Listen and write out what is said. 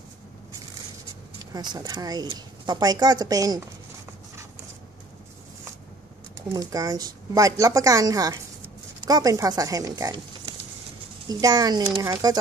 ภาษาไทย ต่อไปก็จะเป็น คู่มือการบัตรรับประกันค่ะ ก็เป็นภาษาไทยเหมือนกัน อีกด้านหนึ่งนะคะก็จะ